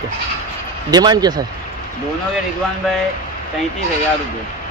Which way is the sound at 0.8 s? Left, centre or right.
Centre.